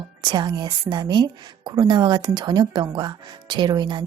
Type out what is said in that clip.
재앙의 쓰나미, 코로나와 같은 전염병과 죄로 인한